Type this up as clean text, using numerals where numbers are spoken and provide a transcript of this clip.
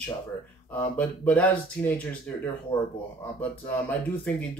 Other. But as teenagers, they're horrible. But I do think they